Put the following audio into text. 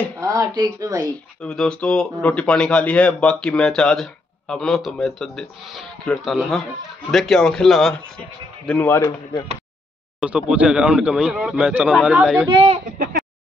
हाँ, ठीक है भाई। तो भी दोस्तों, रोटी पानी खा ली है, बाकी मैच आज अपनो तो मैच तो खेलता हाँ, देख के आऊँ खेलना दिन वारे। दोस्तों, पहुंचे ग्राउंड के में, मैच चलना लाइव।